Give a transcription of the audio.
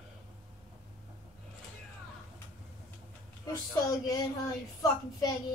You're so good, huh? You fucking faggot.